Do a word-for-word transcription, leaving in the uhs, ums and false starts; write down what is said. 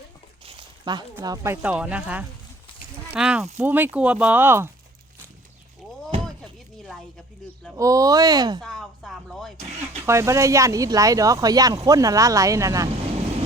ไปเราไปต่อนะคะ อ้าวปูไม่กลัวบอ โอ้ยขับอิดนี่ไหลกับพี่ลึกแล้ว โอ้ย สาวสามร้อย คอยบริย่านอีดไหลดอกคอยย่านคนน่ะละไหลนั่นน่ะ